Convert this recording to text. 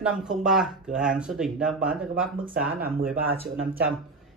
503 cửa hàng Xuân Đỉnh đang bán cho các bác mức giá là 13 triệu 500.